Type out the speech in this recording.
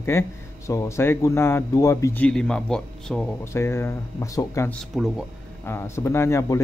Okay, so saya guna 2 biji 5 volt. So saya masukkan 10 volt. Sebenarnya boleh.